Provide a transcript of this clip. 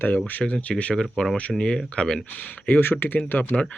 তাই অবশ্যই একজন চিকিৎসকের পরামর্শ নিয়ে খাবেন। এই ওষুধটি কিন্তু আপনার।